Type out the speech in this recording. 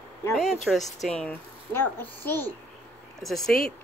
No, interesting. No, a seat. It's a seat?